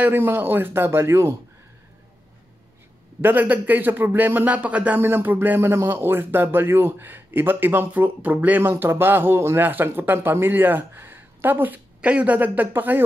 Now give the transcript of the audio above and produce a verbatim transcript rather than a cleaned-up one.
Rin mga O F W. Dadagdag kayo sa problema, napakadami ng problema ng mga O F W, iba't ibang pro- problemang trabaho, nasangkutan, pamilya. Tapos kayo dadagdag pa kayo.